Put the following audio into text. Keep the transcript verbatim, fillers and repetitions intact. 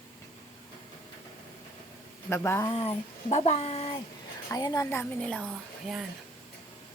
Bye-bye. Bye-bye. Ayan o, ang dami nila oh. Ayan.